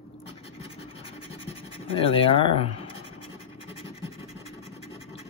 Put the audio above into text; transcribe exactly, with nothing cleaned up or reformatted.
There they are.